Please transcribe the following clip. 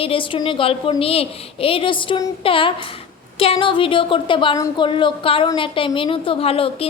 এই রেস্টুরেন্টের গল্প নিয়ে। এই রেস্টুরেন্টটা কেন ভিডিও করতে বারণ করলো? কারণ একটা মেনু তো ভালো।